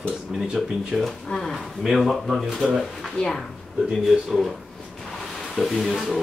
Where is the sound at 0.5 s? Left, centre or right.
Centre.